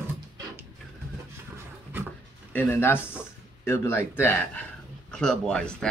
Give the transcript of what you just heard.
And then it'll be like that, club wise.